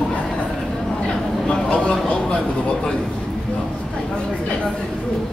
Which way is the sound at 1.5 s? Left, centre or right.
Left.